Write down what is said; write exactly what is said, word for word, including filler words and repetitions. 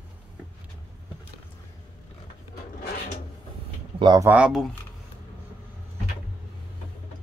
Lavabo.